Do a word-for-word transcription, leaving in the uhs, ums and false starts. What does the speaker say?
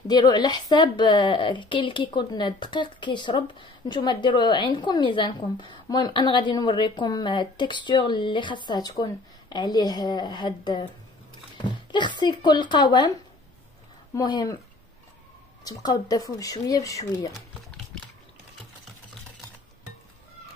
ديروا على حساب، كاين اللي كيكون الدقيق كيشرب، نتوما ديروا عينكم ميزانكم. المهم أنا غادي نوريكم ال texture اللي خاصها تكون عليه، هاد اللي خص يكون القوام. المهم تبقاو تضيفوا بشوية بشوية.